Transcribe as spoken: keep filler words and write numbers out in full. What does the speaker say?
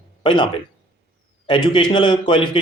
پہلاں پہلاں۔ Educational qualification.